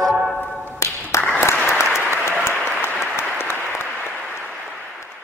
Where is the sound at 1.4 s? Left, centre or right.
Left.